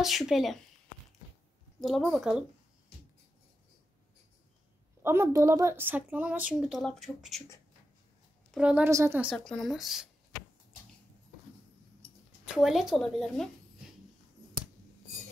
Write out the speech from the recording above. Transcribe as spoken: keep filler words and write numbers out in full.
Şüpheli. Dolaba bakalım. Ama dolaba saklanamaz çünkü dolap çok küçük. Buralara zaten saklanamaz. Tuvalet olabilir mi?